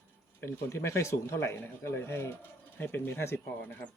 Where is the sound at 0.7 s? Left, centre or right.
Left.